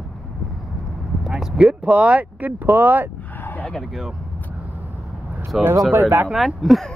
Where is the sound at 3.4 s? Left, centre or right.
Left.